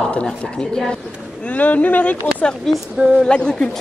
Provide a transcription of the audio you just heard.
Partenaire technique. Le numérique au service de l'agriculture.